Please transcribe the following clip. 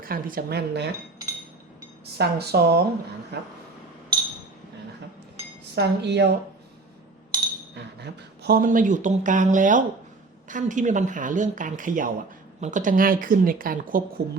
ข้างที่จะแม่นนะฮะ สั่งสองนะครับ นะครับ สั่งเอียว นะครับพอมันมาอยู่ตรงกลางแล้ว ท่านที่มีปัญหาเรื่องการเขย่าอ่ะมันก็จะง่ายขึ้นในการควบคุม